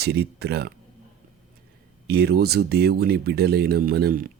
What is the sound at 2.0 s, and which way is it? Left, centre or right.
Speech, right.